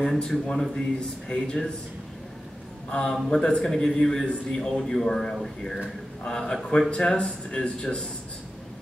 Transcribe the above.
Into one of these pages. What that's going to give you is the old URL here. A quick test is just